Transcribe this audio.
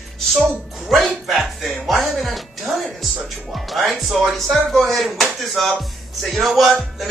So great back then. Why haven't I done it in such a while, right? So I decided to go ahead and whip this up, say, you know what? Let me